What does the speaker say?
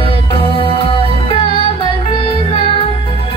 Только Мальвина.